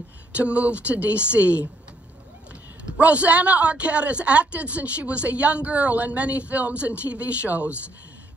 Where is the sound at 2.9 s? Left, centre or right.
Right.